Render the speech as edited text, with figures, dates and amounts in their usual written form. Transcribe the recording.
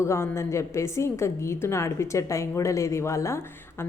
ఉందని చెప్పేసి ఇంకా గీతును ఆడిపించే టైం కూడా లేదు ఇవాళ.